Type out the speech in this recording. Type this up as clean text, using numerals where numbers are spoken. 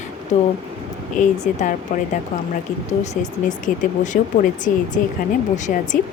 তো এই যে তারপরে দেখো আমরা কিন্তু শেষমেশ খেতে বসেও পড়েছি, এই যে এখানে বসে আছি।